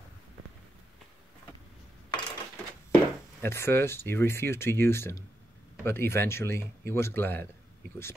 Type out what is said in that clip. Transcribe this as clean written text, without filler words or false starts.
At first he refused to use them, but eventually he was glad he could.